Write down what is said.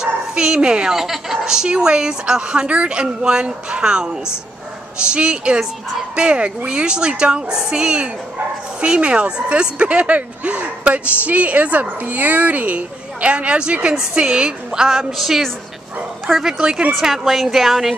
Female. She weighs 101 pounds. She is big. We usually don't see females this big, but she is a beauty. And as you can see, she's perfectly content laying down and